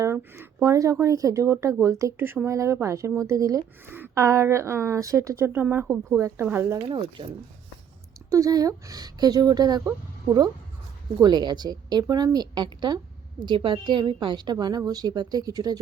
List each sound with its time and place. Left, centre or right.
0.6 s speech: right
2.1 s speech: right
2.5 s speech: right
3.8 s a sound: right
4.1 s speech: right
6.4 s speech: right
8.3 s speech: right
11.2 s a woman's voice: right
13.4 s a woman's voice: right